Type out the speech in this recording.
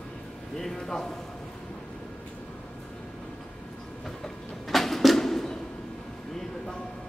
リフト。リフト。